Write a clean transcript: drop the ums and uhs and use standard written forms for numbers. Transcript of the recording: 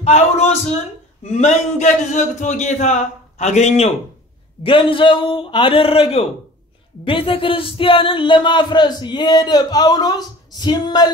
ጳውሎስን መንገድ ዘግቶ ጌታ አገኘው፣ ገንዘቡ አደረገው። ቤተ ክርስቲያንን ለማፍረስ የሄደ ጳውሎስ ሲመለስ